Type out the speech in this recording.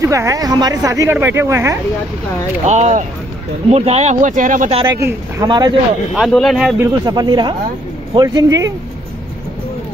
चुका है, हमारे साथीगण बैठे हुए हैं और मुरझाया हुआ चेहरा बता रहा है कि हमारा जो आंदोलन है बिल्कुल सफल नहीं रहा। फूल सिंह जी।